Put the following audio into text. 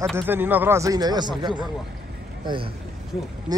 حتى ثاني نظره زينة ياسر. شوف أرواح. أيوه. شوف.